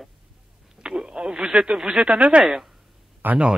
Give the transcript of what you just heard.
Vous êtes à Nevers? Ah non.